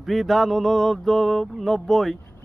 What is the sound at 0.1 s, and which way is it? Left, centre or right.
Mantra, centre.